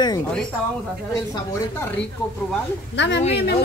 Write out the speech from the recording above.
Ahorita vamos a hacer. El sabor está rico, probalo. Dame a mí, mi amor.